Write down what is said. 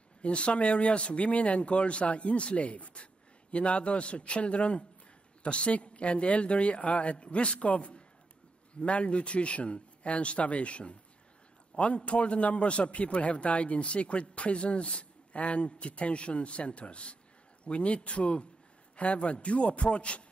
In some areas, women and girls are enslaved. In others, children, the sick and the elderly are at risk of malnutrition and starvation. Untold numbers of people have died in secret prisons and detention centers. We need to have a new approach.